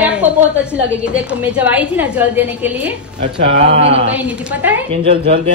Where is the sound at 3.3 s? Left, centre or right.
Centre.